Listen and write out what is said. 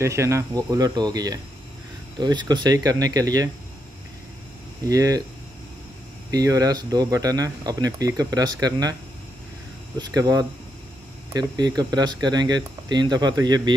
है वो उलट हो गई है। तो इसको सही करने के लिए ये P और S दो बटन है, अपने P को प्रेस करना है, उसके बाद फिर P को प्रेस करेंगे 3 दफ़ा तो ये B।